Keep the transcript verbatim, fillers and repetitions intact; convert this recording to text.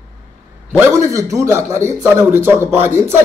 But even if you do that, now the internet will talk about the internet.